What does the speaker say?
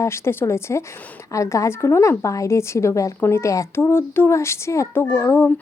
আসতে চলেছে। আর গাছগুলো না বাইরে ছিল ব্যালকনিতে, এত রোদ্দুর আসছে, এত গরম।